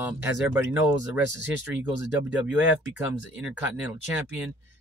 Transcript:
As everybody knows, the rest is history. He goes to WWF, becomes the Intercontinental Champion.